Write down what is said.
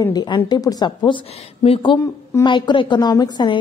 అంటే ఇప్పుడు సపోజ్ మీకు మైక్రో ఎకనామిక్స్ అనే